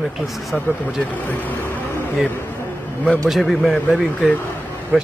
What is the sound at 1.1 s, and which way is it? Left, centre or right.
Speech, left.